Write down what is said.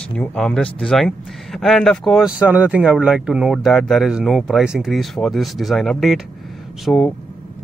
New armrest design. And of course, another thing I would like to note that there is no price increase for this design update. So